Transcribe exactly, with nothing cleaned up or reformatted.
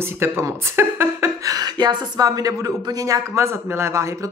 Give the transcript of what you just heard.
Musíte pomoct. Já se s vámi nebudu úplně nějak mazat, milé váhy, protože